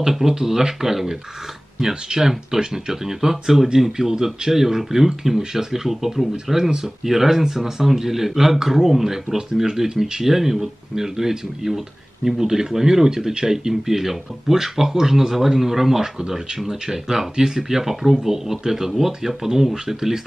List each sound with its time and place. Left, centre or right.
0.3 s speech: centre
2.0 s speech: centre
13.8 s speech: centre